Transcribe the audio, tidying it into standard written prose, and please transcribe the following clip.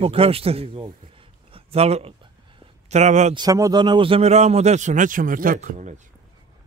Pokažite. Izvolite. Da li treba samo da ne uznemiravamo decu, nećemo, jer tako? Nećemo, nećemo.